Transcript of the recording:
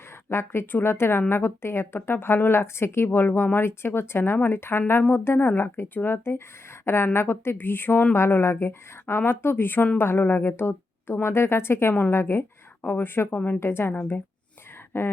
লাকড়ির চুলাতে রান্না করতে এতটা ভালো লাগছে কি বলবো, আমার ইচ্ছে করছে না, মানে ঠান্ডার মধ্যে না লাকড়ির চুলাতে রান্না করতে ভীষণ ভালো লাগে, আমার তো ভীষণ ভালো লাগে। তো তোমাদের কাছে কেমন লাগে অবশ্যই কমেন্টে জানাবে।